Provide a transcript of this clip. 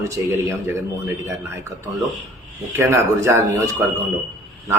చేయగలిగాం జగన్మోహన్ రెడ్డి గారి నాయకత్వంలో. ముఖ్యంగా గురజాల నియోజకవర్గంలో.